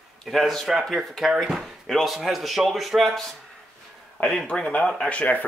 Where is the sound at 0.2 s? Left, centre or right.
Centre.